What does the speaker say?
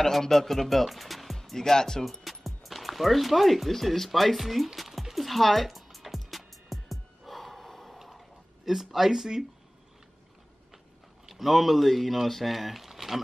Unbuckle the belt. You got to. First bite. This is spicy. It's hot. It's spicy. Normally, you know what I'm saying?